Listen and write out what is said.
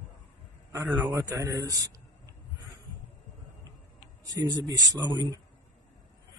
I don't know what that is. Seems to be slowing.